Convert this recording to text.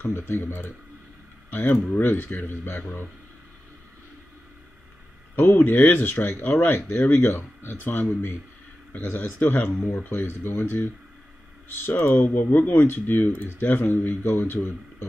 Come to think about it, I am really scared of his back row. Oh, there is a strike. All right, there we go. That's fine with me. Like I said, I still have more plays to go into. So what we're going to do is definitely go into a